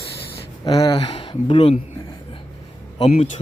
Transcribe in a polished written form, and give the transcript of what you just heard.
물론 업무.